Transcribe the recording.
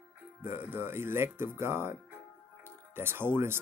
The elect of God that's holding.